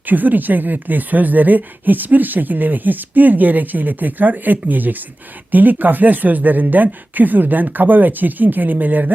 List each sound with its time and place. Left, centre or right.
0.0 s speech: right